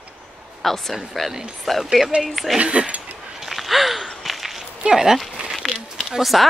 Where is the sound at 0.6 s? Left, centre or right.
Centre.